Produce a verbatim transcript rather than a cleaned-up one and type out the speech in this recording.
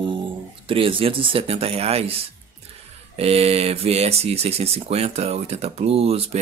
trezentos e setenta reais, é, V S seiscentos e cinquenta, oitenta Plus, P